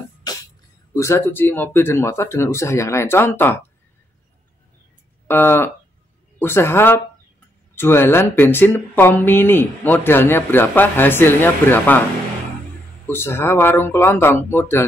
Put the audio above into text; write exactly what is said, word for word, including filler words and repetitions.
Usaha cuci mobil dan motor dengan usaha yang lain. Contoh, uh, usaha jualan bensin pom mini, modalnya berapa, hasilnya berapa. Usaha warung kelontong, modal.